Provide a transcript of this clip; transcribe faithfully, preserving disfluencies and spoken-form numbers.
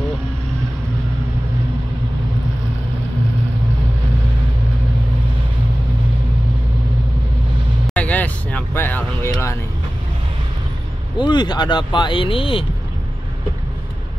Oke guys, nyampe alhamdulillah nih. Wih, ada Pak ini.